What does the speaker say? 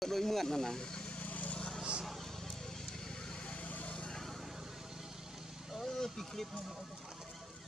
Đuổi mượn nè. Pi clip.